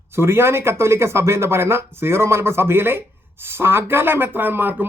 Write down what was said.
സുറിയാനി കത്തോലിക്ക സഭ എന്ന് പറയുന്ന സീറോ മലബാർ സഭയിലെ സകല മെത്രാന്മാർക്കും